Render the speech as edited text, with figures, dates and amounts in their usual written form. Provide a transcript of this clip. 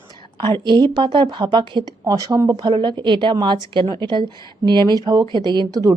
আর এই পাতার ভাপা খেতে অসম্ভব ভালো লাগে। এটা মাছ কেন, এটা নিরামিষভাবেও খেতে কিন্তু।